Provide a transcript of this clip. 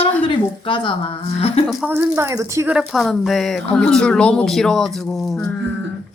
사람들이 못 가잖아. 성심당에도 티그랩 하는데 거기 줄 너무 길어가지고.